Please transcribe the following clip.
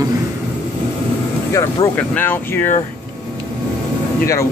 You got a broken mount here. You got a